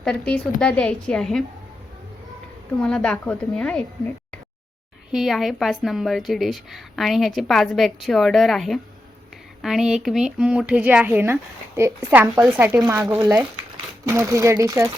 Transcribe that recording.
तर तीसुद्धा द्यायची आहे. तुम्हाला दाखवतो मी, हा एक मिनिट. ही आहे 5 नंबरची डिश आणि ह्याची 5 बॅगची ऑर्डर आहे. आणि एक मी मोठे जे आहे ना ते सॅम्पलसाठी मागवलं आहे. मोठी जे डिश असते.